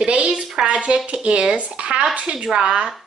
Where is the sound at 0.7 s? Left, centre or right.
Right.